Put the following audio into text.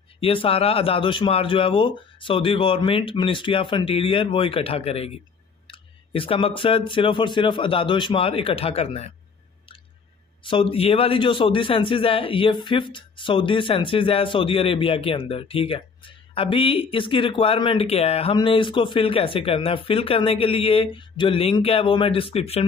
ये सारा अदाद शुमार जो है वो Saudi government, ministry of interior वो इकट्ठा करेगी। इसका मकसद सिर्फ़ और सिर्फ अदाद शुमार इकट्ठा करना है। ये वाली जो सऊदी सेंसस है ये 5th Saudi census है सऊदी अरेबिया के अंदर, ठीक है। अभी इसकी रिक्वायरमेंट क्या है, हमने इसको फिल कैसे करना है। फिल करने के लिए जो लिंक है वो मैं डिस्क्रिप्शन।